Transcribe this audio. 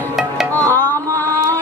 আমার।